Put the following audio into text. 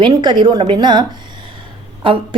வெண்கதிரோன் அப்படின்னா.